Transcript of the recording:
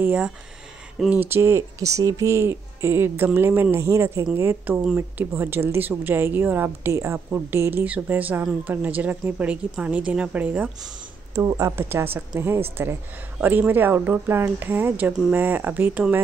या नीचे किसी भी गमले में नहीं रखेंगे तो मिट्टी बहुत जल्दी सूख जाएगी और आपको डेली सुबह शाम इन पर नज़र रखनी पड़ेगी, पानी देना पड़ेगा, तो आप बचा सकते हैं इस तरह। और ये मेरे आउटडोर प्लांट हैं। जब मैं अभी तो मैं